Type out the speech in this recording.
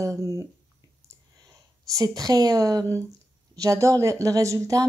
C'est très... J'adore le résultat.